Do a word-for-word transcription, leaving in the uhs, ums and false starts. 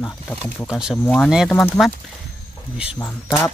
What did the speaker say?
Nah, kita kumpulkan semuanya ya teman-teman. Wis mantap.